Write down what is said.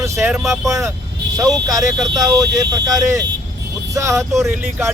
શહેરમાં પણ સૌ કાર્યકર્તાઓ જે પ્રકારે ઉત્સાહ હતો, રેલી કાઢી.